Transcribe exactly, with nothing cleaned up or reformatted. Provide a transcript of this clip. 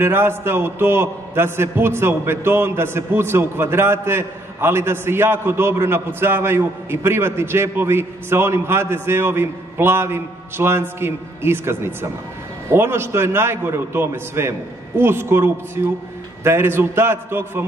Prerastao u to da se puca u beton, da se puca u kvadrate, ali da se jako dobro napucavaju i privatni džepovi sa onim H D Z-ovim plavim članskim iskaznicama. Ono što je najgore u tome svemu, uz korupciju, da je rezultat tog famoznog